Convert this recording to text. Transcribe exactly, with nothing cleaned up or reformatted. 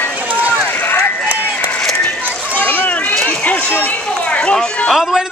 Come on, keep pushing. Push. All, all the way to